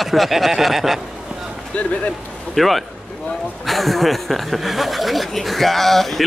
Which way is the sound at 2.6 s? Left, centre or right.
Centre.